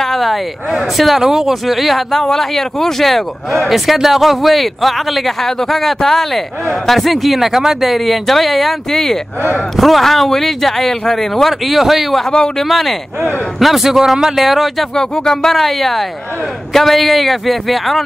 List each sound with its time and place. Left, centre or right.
0.0 s speech: centre
11.6 s speech: centre
15.0 s speech: centre
15.5 s speech: centre